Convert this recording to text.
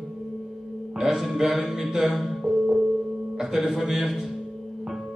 Er ist in Berlin Mitte. Er telefoniert.